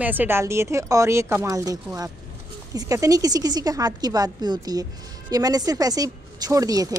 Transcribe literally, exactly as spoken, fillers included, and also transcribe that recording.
ऐसे डाल दिए थे और ये कमाल देखो आप, किसी कहते नहीं किसी किसी के हाथ की बात भी होती है। ये मैंने सिर्फ ऐसे ही छोड़ दिए थे।